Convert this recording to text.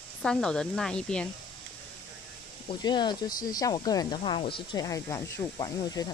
3楼的那一边，我觉得就是像我个人的话，我是最爱栾树馆，因为我觉得。